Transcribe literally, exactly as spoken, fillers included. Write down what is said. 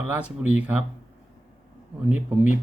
ราชบุรีครับ วันนี้ผมมี